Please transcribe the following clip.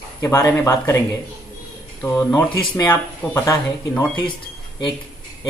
के बारे में बात करेंगे। तो नॉर्थ ईस्ट में आपको पता है कि नॉर्थ ईस्ट एक